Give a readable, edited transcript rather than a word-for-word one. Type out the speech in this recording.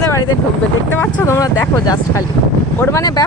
বাড়িতে ঢুকবে, দেখতে পাচ্ছ তোমরা? দেখো জাস্ট খালি ওর মানে।